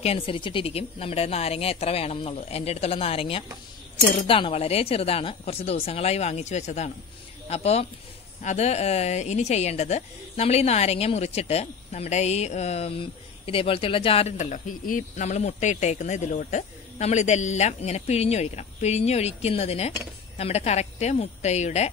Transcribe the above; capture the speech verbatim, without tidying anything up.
അനുസരിച്ചിട്ടിരിക്കും നമ്മുടെ നാരങ്ങ എത്ര വേണം എന്നുള്ളത്. എന്റെ അടുത്തുള്ള നാരങ്ങ ചെറുതാണ്, വളരെ ചെറുതാണ്, കുറച്ച് ദിവസങ്ങളായി വാങ്ങിച്ചു വെച്ചതാണ്. അപ്പോൾ അത് ഇനി ചെയ്യേണ്ടത്, നമ്മൾ ഈ നാരങ്ങ മുറിച്ചിട്ട് നമ്മുടെ ഈ ഇതേപോലത്തെയുള്ള ജാറുണ്ടല്ലോ, ഈ നമ്മൾ മുട്ടയിട്ടേക്കുന്ന ഇതിലോട്ട് നമ്മളിതെല്ലാം ഇങ്ങനെ പിഴിഞ്ഞൊഴിക്കണം. പിഴിഞ്ഞൊഴിക്കുന്നതിന് നമ്മുടെ കറക്റ്റ് മുട്ടയുടെ